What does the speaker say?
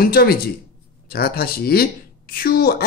원점이지. 자, 다시.